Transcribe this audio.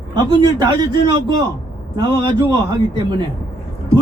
바쁜 일 다 제쳐놓고 나와가지고 하기 때문에.